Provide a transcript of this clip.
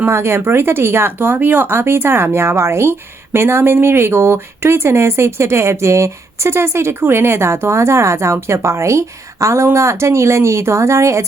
အမာခံပရိသတ်တွေကသွားပြီးတော့အားပေးကြတာများပါတယ်။မင်းသားမင်းသမီးတွေကိုတွေ့ချင်တဲ့စိတ်ဖြစ်တဲ့အပြင်ချစ်တဲ့စိတ်တစ်ခုတည်းနဲ့သာသွားကြတာကြောင့်ဖြစ်ပါတယ်။အားလုံးကတက်ညီလက်ညီသွားကြတဲ့အ